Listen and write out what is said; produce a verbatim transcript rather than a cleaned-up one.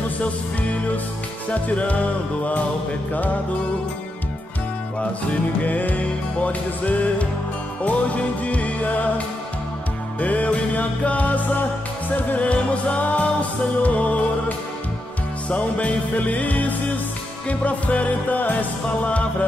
Seus filhos se atirando ao pecado. Quase ninguém pode dizer hoje em dia: eu e minha casa serviremos ao Senhor. São bem felizes quem proferem tais palavras.